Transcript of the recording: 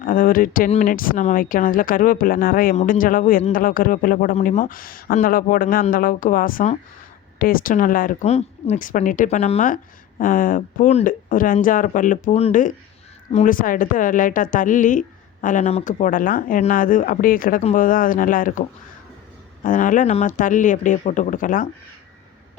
அதை ஒரு 10 மினிட்ஸ் நம்ம வைக்கணும். அதில் கருவேப்பிலை நிறைய முடிஞ்ச அளவு எந்த அளவு கருவேப்பிலை போட முடியுமோ அந்த அளவு போடுங்க. அந்த அளவுக்கு வாசம் டேஸ்ட்டும் நல்லாயிருக்கும். மிக்ஸ் பண்ணிவிட்டு இப்போ நம்ம பூண்டு ஒரு 5-6 பல் பூண்டு முழுசாக எடுத்து லைட்டாக தள்ளி அதில் நமக்கு போடலாம். ஏன்னா அது அப்படியே கிடக்கும்போது தான் அது நல்லாயிருக்கும். அதனால் நம்ம தள்ளி அப்படியே போட்டு கொடுக்கலாம்.